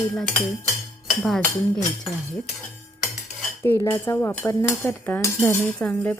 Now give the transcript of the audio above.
तेलाचे भाजून घ्यायचे आहेत. तेलाचा वापर न करता धने चांगल्या.